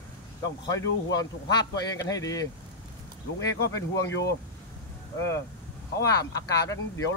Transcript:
ต้องคอยดูห่วงสุขภาพตัวเองกันให้ดี ลุงเอก็เป็นห่วงอยู่ เพราะว่าอากาศมันเดี๋ยว